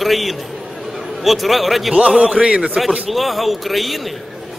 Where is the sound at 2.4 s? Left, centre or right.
Right.